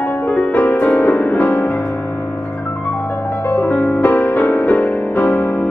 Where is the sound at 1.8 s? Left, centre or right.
Centre; by 3.4 s left.